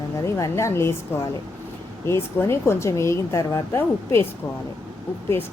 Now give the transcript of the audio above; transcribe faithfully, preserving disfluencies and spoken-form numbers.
కదా, ఇవన్నీ అందులో వేసుకోవాలి. వేసుకొని కొంచెం వేగిన తర్వాత ఉప్పు వేసుకోవాలి. ఉప్పు వేసుకొని.